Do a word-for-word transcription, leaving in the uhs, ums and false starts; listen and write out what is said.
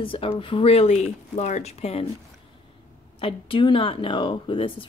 This is a really large pin. I do not know who this is.